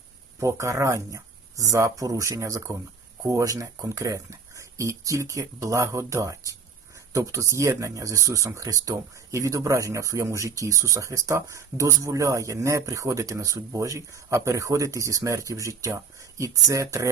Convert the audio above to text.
Покарання за порушення закону. Кожне конкретне. І тільки благодать, тобто з'єднання з Ісусом Христом і відображення в своєму житті Ісуса Христа дозволяє не приходити на суд Божий, а переходити зі смерті в життя. І це треба.